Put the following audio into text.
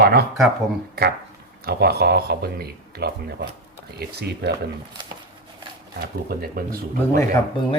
เนาะ ครับผม ครับเอาพ่อขอเบิ้งอีกรอบหนึงนะพ่อ FC เพื่อเป็นผู้คนอยากเบิ้งสูตร เบิ้งเลยครับเบิ้งเลย